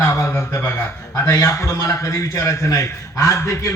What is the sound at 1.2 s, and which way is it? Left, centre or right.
A man's voice, left.